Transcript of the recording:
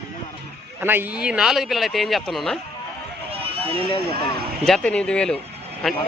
అన్న, ఈ నాలుగు పిల్లలు అయితే ఏం చెప్తున్నా? జత 8,000.